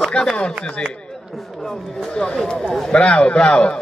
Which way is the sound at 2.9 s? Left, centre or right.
Left.